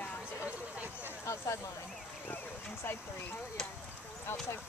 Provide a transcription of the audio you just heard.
Outside line. Inside 3. Outside.